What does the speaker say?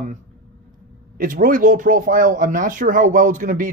It's really low profile. I'm not sure how well it's going to be.